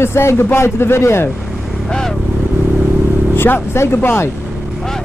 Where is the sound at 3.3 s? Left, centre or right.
Left.